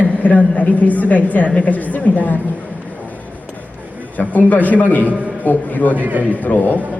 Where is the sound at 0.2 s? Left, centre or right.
Left.